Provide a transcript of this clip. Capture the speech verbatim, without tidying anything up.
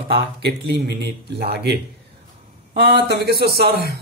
કેટલી મિનિટ લાગે? તમે કહેશો, સર.